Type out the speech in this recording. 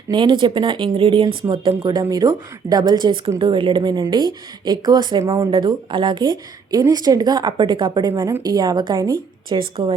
నేను చెప్పిన ఇంగ్రీడియంట్స్ మొత్తం కూడా మీరు డబుల్ చేసుకుంటూ వెళ్ళడమేనండి. ఎక్కువ శ్రమ ఉండదు. అలాగే ఇన్స్టెంట్గా అప్పటికప్పుడే మనం ఈ ఆవకాయని చేసుకోవచ్చు.